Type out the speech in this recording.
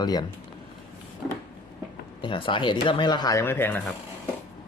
เหรียญ นี่ฮะสาเหตุที่ทำให้ราคายังไม่แพงนะครับ